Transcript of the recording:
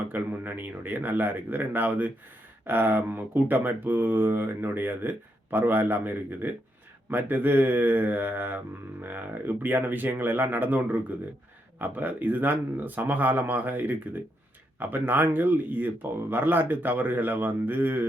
மக்கள் முன்னணியினுடைய நல்லா இருக்குது. ரெண்டாவது கூட்டமைப்பு என்னுடையது பரவாயில்லாமல் இருக்குது. மற்றது இப்படியான விஷயங்கள் எல்லாம் நடந்து கொண்டு இருக்குது. அப்போ இதுதான் சமகாலமாக இருக்குது. அப்போ நாங்கள் இப்போ வரலாற்று தவறுகளை வந்து